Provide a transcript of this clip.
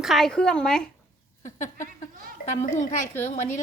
คลายเครื่องไหม ตำบักหุ่งไทยเครื่องวันนี้